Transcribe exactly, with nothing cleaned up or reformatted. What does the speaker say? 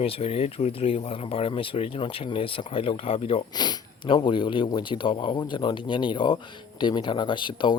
မိတ်ဆွေတွေနှစ် သုံးဝါသနာပါတဲ့မိတ်ဆွေတွေကျွန်တော် channel subscribe လုပ်ထားပြီးတော့နောက်ဗီဒီယိုလေးဝင်ကြည့်တော့ပါဦး။ကျွန်တော်ဒီညနေတော့တေမီဌာနကရှစ်ဆယ့်သုံး